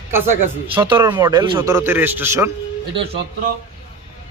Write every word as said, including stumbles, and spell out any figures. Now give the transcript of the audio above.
কাছাকাছি। সতেরোর model, সতেরোতে registration. এটা সতেরো।